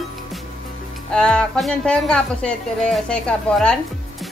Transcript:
கொஞ்சம் தேங்காய் பூ சேர்க்க போகிறேன்.